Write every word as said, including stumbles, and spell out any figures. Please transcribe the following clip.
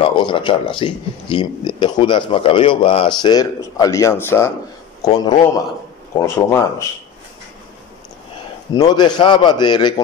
Otra charla, ¿sí? Y Judas Macabeo va a hacer alianza con Roma, con los romanos. No dejaba de reconocer.